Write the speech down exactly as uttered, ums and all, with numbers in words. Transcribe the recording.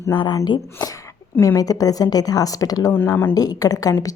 అండి? మేమైతే ప్రజెంట్ అయితే హాస్పిటల్లో ఉన్నామండి. ఇక్కడ కనిపి.